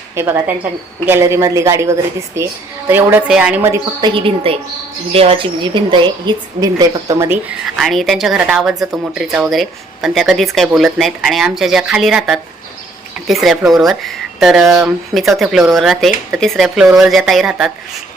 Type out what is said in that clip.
हे बघा, त्यांच्या गॅलरीमधली गाडी वगैरे दिसते. तर एवढंच आहे. आणि मध्ये फक्त ही भिंत आहे, ही देवाची जी भिंत आहे हीच भिंत आहे फक्त मध्ये. आणि त्यांच्या घरात आवाज जातो मोटरीचा वगैरे, पण त्या कधीच काही बोलत नाहीत. आणि आमच्या ज्या खाली राहतात तिसऱ्या फ्लोअरवर, तर मी चौथ्या फ्लोअरवर राहते, तर तिसऱ्या फ्लोअरवर ज्या ताई राहतात.